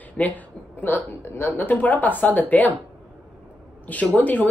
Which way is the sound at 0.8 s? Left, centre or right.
Left.